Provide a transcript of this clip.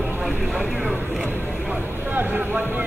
Также плотнее.